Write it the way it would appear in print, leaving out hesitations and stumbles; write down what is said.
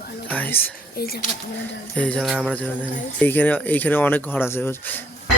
Guys, এই জায়গায় আমরা যেখানে জানি, এইখানে অনেক ঘর আছে।